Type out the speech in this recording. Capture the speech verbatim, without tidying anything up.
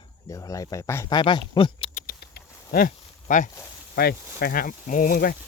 เดี๋ยวไล่ไปไปไปไปเฮ้ย เอ้ยไป ไปไปหาหมูมึงไป